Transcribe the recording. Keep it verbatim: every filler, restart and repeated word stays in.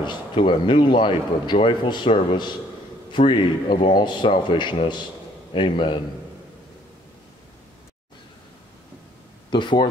To a new life of joyful service, free of all selfishness. Amen. The fourth